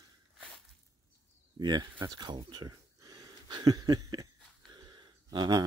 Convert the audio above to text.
Yeah, that's cold too.